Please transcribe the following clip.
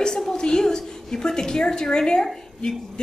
Simple to use. You put the character in there.